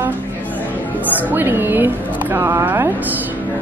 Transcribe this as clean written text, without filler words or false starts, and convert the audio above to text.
Squiddy got.